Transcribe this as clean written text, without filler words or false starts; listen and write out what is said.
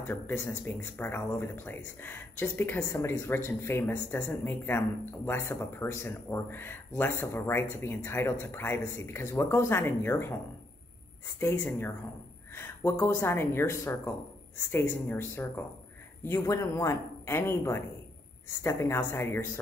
Their business being spread all over the place. Just because somebody's rich and famous doesn't make them less of a person or less of a right to be entitled to privacy, because what goes on in your home stays in your home. What goes on in your circle stays in your circle. You wouldn't want anybody stepping outside of your circle.